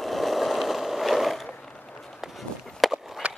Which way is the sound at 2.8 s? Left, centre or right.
Centre.